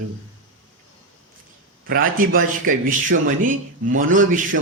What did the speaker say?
ప్రాతిభాషిక విశ్వమని మనోవిశ్వం.